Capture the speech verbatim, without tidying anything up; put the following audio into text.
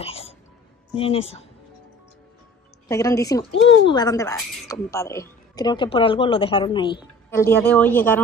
Miren eso. Está grandísimo. Uh, ¿a dónde vas, compadre? Creo que por algo lo dejaron ahí. El día de hoy llegaron.